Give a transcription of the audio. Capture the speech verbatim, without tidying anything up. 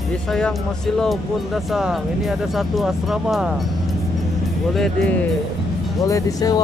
Di Sayang Masilau Kundasang. Ini ada satu asrama. Boleh di boleh disewa.